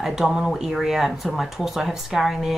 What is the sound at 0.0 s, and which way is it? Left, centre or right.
Speech, centre.